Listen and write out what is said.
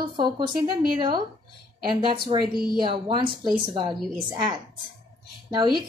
Focus in the middle, and that's where the ones place value is at. Now you